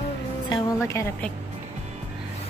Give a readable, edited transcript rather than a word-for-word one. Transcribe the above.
So we'll look at a pic.